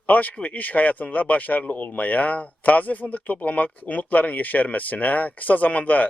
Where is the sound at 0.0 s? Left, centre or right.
Left.